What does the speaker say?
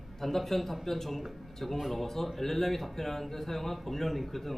단답형 답변 제공을 넘어서 LLM이 답변하는 데 사용한 법령 링크 등.